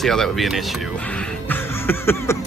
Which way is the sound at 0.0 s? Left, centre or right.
Centre.